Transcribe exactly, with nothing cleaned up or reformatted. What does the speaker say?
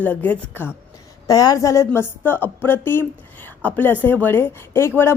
लगेच खा. तयार झालेत मस्त अप्रतिम आपले असे हे वडे. एक वडा.